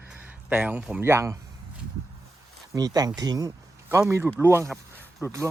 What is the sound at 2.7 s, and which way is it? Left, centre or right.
Speech, centre.